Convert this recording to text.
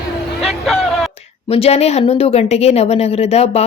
ಮುಂಜಾನೆ 11 ಗಂಟೆಗೆ ನವನಗರದ.